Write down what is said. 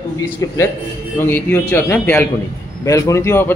2 BHK flat এবং এটি হচ্ছে আপনার ব্যালকনি। ব্যালকনিতেও।